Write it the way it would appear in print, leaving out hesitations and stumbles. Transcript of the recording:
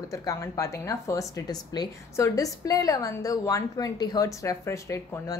கொடுத்துருக்காங்கன்னு பார்த்தீங்கன்னா, first display. So டிஸ்பிளேல வந்து 120 hertz refresh rate கொண்டு.